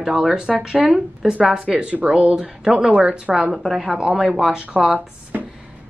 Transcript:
Dollar section. This basket is super old. Don't know where it's from, but I have all my washcloths.